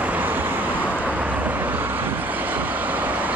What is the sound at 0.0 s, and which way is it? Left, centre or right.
Vehicle, right.